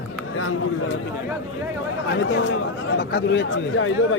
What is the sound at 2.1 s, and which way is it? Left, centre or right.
Speech, left.